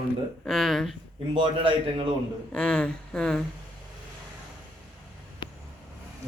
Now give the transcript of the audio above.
ഉണ്ട്. ഇമ്പോർട്ടഡ് ഐറ്റങ്ങളും ഉണ്ട്. ആ ആ.